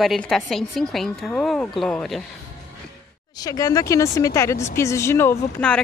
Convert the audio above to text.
Agora ele tá 150. Ô, glória. Chegando aqui no cemitério dos Pisos de novo, na hora